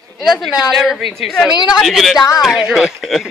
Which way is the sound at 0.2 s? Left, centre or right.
Centre.